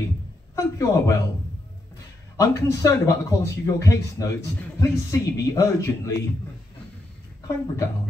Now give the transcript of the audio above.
Hope you are well. I'm concerned about the quality of your case notes. Please see me urgently. Kind regards.